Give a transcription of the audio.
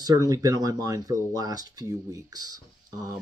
Certainly been on my mind for the last few weeks.